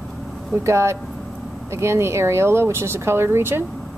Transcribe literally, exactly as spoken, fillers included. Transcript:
We've got, again, the areola, which is the colored region.